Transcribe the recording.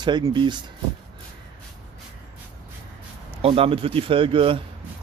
Felgenbiest. Und damit wird die Felge